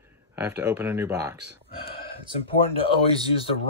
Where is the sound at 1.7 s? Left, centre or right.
Centre.